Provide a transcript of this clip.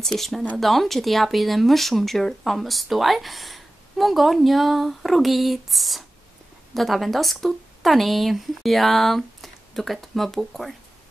Rëndësishme në dhomë që t'i japi edhe më shumë ngjyrë dhomës tuaj, mungon një rrugicë. Do ta vendos këtu tani. Ja, duket më bukur.